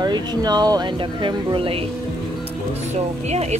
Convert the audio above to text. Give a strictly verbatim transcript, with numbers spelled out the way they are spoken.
Original and the creme brulee. So yeah, it's